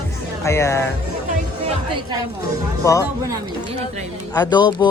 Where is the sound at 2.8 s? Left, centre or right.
Centre.